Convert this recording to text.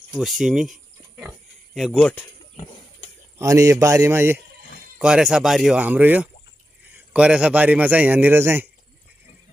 ऊ सिमी, यो गोठ, अनि यो बारीमा यो करेसा बारी हो हाम्रो। यो करेसा बारीमा चाहिँ यहाँनिर चाहिँ।